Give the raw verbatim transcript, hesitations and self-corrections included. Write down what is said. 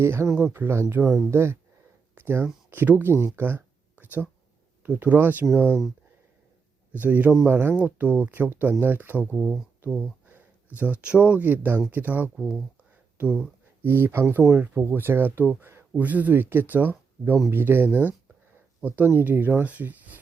하는 건 별로 안 좋아하는데 그냥 기록이니까, 그죠? 또 돌아가시면 그래서 이런 말 한 것도 기억도 안 날 터고, 또 그래서 추억이 남기도 하고, 또 이 방송을 보고 제가 또 울 수도 있겠죠. 먼 미래에는 어떤 일이 일어날 수